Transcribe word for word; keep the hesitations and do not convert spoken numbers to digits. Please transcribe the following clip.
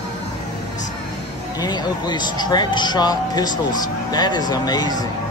Annie Oakley's Trick Shot Pistols. That is amazing.